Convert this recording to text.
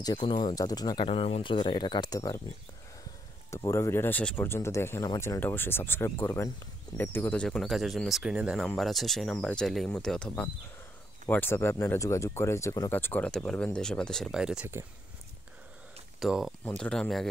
যে কোনো জাদুটোনা কাটানোর মন্ত্র দ্বারা এটা কাটতে পারবেন। তো পুরো ভিডিওটা শেষ পর্যন্ত দেখেন, আমার চ্যানেলটা অবশ্যই সাবস্ক্রাইব করবেন। ব্যক্তিগত যে কোনো কাজের জন্য স্ক্রিনে দেওয়া নাম্বার আছে, সেই নাম্বারে চাইলে ইমোতে অথবা হোয়াটসঅ্যাপে আপনারা যোগাযোগ করে যে কোনো কাজ করাতে পারবেন দেশে বা দেশের বাইরে থেকে। তো মন্ত্রটা আমি আগে